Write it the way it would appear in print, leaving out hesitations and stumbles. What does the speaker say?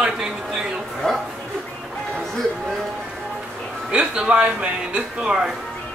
Only thing to do. Yeah. That's it, man. It's the life, man. It's the life.